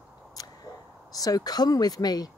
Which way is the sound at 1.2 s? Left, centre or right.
Left.